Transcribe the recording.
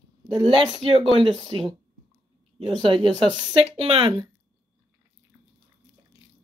The less you're going to see. You're a sick man.